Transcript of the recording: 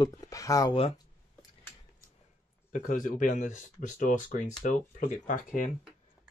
Plug the power, because it will be on the restore screen still. Plug it back in.